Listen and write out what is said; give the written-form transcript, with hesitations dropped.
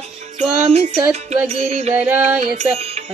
स्वामी सत्त्वगिरिवराय।